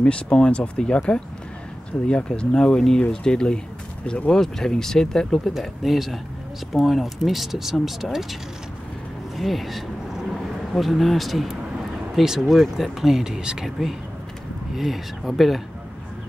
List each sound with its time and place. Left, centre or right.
0.0 s speech: centre
9.4 s speech: centre